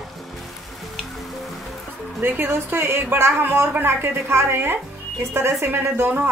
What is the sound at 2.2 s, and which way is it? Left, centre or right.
Speech, right.